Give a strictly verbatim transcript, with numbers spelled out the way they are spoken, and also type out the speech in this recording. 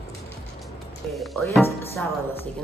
Eh, hoy es sábado, así que